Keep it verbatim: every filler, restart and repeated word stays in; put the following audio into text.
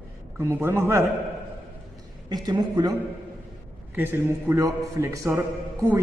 Como podemos ver, este músculo, que es el músculo flexor cúbito,